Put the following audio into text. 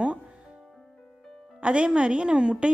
அதே மாதிரி நம்ம முட்டை.